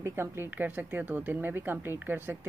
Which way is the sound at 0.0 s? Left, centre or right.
Right.